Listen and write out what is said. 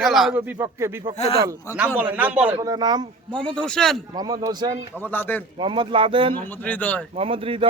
খেলা হবে বিপক্ষে দল। নাম বলেন, নাম বলেন। তারপরে নাম মোহাম্মদ হোসেন, মোহাম্মদ হোসেন, মোহাম্মদ লাদেন, মোহাম্মদ লাদেন, মোহাম্মদ হৃদয়, মোহাম্মদ হৃদয়।